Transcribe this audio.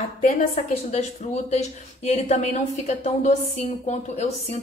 Até nessa questão das frutas, e ele também não fica tão docinho quanto eu sinto.